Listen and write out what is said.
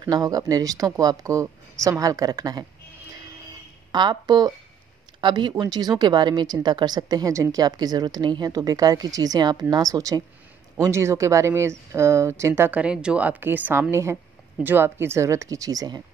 रखना होगा, अपने रिश्तों को आपको संभाल कर रखना है। आप अभी उन चीज़ों के बारे में चिंता कर सकते हैं जिनकी आपकी ज़रूरत नहीं है, तो बेकार की चीज़ें आप ना सोचें, उन चीज़ों के बारे में चिंता करें जो आपके सामने हैं, जो आपकी ज़रूरत की चीज़ें हैं।